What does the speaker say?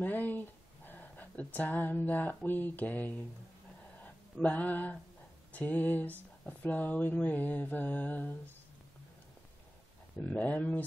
Made, the time that we gave. My tears are flowing rivers. The memories.